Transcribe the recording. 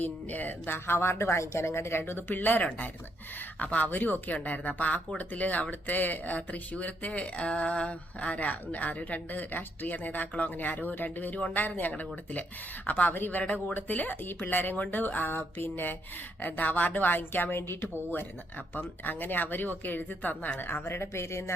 പിന്നെ എന്താ അവാർഡ് വാങ്ങിക്കാൻ അങ്ങാണ്ട് 2-3 പിള്ളേരുണ്ടായിരുന്നു. അപ്പോൾ അവരും ഒക്കെ ഉണ്ടായിരുന്നു. അപ്പോൾ ആ കൂട്ടത്തിൽ അവിടുത്തെ തൃശ്ശൂരത്തെ ആരോ രണ്ട് രാഷ്ട്രീയ നേതാക്കളോ അങ്ങനെ ആരോ രണ്ടുപേരും ഉണ്ടായിരുന്നു ഞങ്ങളുടെ കൂട്ടത്തിൽ. അപ്പോൾ അവരിവരുടെ കൂട്ടത്തിൽ ഈ പിള്ളേരെയും കൊണ്ട് പിന്നെ എന്താ അവാർഡ് വാങ്ങിക്കാൻ വേണ്ടിയിട്ട് പോവുമായിരുന്നു. അപ്പം അങ്ങനെ അവരും ഒക്കെ എഴുതി തന്നാണ്. അവരുടെ പേര്.